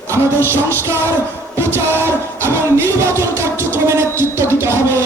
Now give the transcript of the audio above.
আমাদের সংস্কার, বিচার এবং নির্বাচন কার্যক্রমে নেতৃত্ব দিতে হবে।